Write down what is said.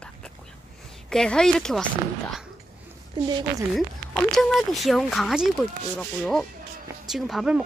같겠고요. 그래서 이렇게 왔습니다. 근데 이곳에는 엄청나게 귀여운 강아지가 있더라고요. 지금 밥을 먹.